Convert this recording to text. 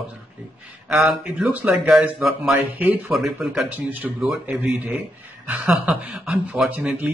Absolutely. And it looks like, guys, that my hate for Ripple continues to grow every day. Unfortunately.